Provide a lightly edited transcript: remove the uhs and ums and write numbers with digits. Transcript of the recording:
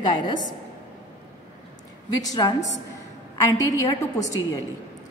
Gyrus, which runs anterior to posteriorly.